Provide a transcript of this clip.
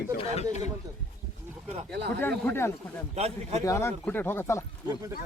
खुट्यान खुट्यान खुट्यान. खुटे आणा, खुटे ठोका, चला.